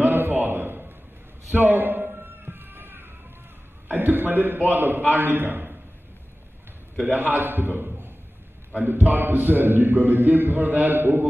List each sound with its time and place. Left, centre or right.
0.0 s a sound: right
3.9 s a man's voice: right
7.1 s a man's voice: right